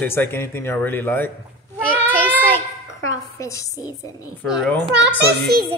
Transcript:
Tastes like anything y'all really like? It tastes like crawfish seasoning. For real? Crawfish seasoning.